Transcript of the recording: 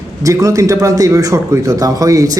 যে কোনো তিনটা প্রান্তে এইভাবে শর্ট করে দিতে হবে। তা হয় এই।